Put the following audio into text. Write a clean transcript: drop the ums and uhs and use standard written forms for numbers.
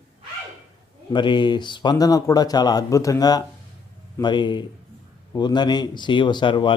మరి స్పందన కూడా చాలా అద్భుతంగా మరి ఉందని CEO sir.